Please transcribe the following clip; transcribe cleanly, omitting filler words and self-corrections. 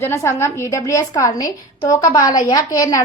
సంఘం EWS colony Thoka Balaiah, K.